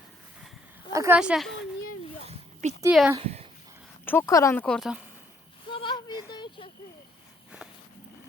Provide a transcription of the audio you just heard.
Arkadaşlar. Oynayamıyor. Bitti ya. Çok karanlık ortam. Sabah videoyu çekiyoruz.